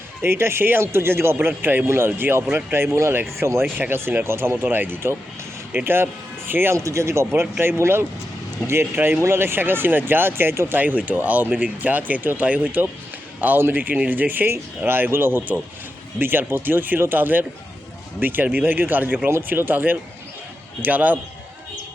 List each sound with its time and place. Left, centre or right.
0.2 s speech: right
3.6 s speech: right
6.7 s speech: right
10.8 s speech: right
19.3 s speech: right